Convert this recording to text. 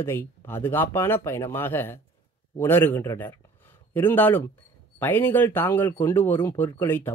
பாதுகாப்பான பயணமாக உணருகின்றனர். இருந்தாலும் பயணிகள் தாங்கள் கொண்டு வரும் பொருட்களை.